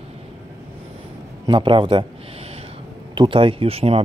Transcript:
Naprawdę. Tutaj już nie ma.